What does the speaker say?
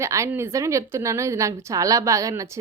And నిజంగా చెప్తున్నాను, ఇది నాకు చాలా బాగా నచ్చింది.